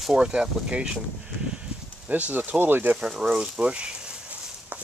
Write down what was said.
Fourth application. This is a totally different rose bush.